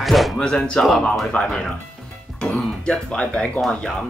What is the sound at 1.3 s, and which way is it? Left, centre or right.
Speech, left.